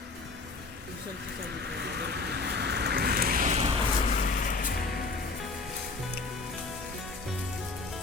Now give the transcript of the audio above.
Bisan sa.